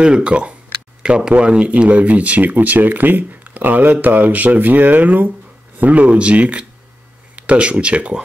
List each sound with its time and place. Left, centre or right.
0.0 s speech: right